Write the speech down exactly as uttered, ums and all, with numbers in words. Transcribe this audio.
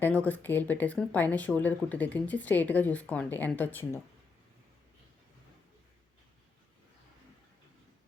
ఒక స్కేల్ పెట్టేసుకుని పైన షోల్డర్ కుట్టు దగ్గర నుంచి స్ట్రైట్గా చూసుకోండి ఎంత వచ్చిందో.